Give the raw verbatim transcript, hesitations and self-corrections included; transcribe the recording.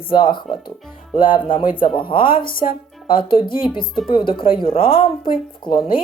Захвату. Лев на мить завагався, а тоді підступив до краю рампи, вклонився.